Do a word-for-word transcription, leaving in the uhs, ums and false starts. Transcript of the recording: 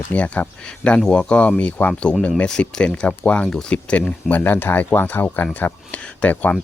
เนี่ยครับด้านหัวก็มีความสูงหนึ่งเมตรสิบเซนครับกว้างอยู่สิบเซนเหมือนด้านท้ายกว้างเท่ากันครับแต่ความ